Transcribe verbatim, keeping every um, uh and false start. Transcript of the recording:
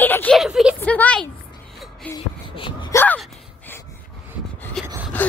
To get a piece of ice.